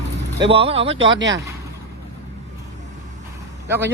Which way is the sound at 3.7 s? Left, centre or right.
Centre.